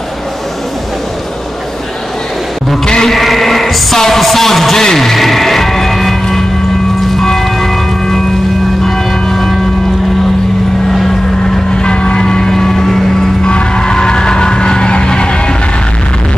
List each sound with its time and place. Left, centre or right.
2.8 s music: centre
3.1 s music: centre
4.0 s speech: centre
4.8 s music: centre
7.0 s train: centre
8.8 s music: centre
10.9 s vehicle: centre